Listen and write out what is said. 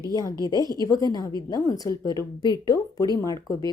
ರೆಡಿಯಾಗಿದೆ. ಇವಾಗ ನಾವಿದನ್ನ ಒಂದು ಸ್ವಲ್ಪ ರುಬ್ಬಿಟ್ಟು ಪುಡಿ ಮಾಡ್ಕೋಬೇಕು.